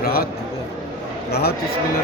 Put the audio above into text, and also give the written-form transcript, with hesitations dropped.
Rahat. Rahat ismini.